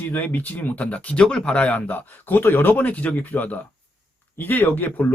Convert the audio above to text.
미치지 못한다. 기적을 바라야 한다. 그것도 여러 번의 기적이 필요하다. 이게 여기에 본론.